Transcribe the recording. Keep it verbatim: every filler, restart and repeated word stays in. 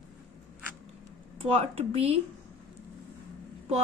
Pot B.